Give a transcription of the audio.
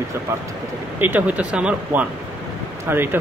ভিতরে পার্থক্য থাকে। এটা হইতেছে আমার 1 আর এটা।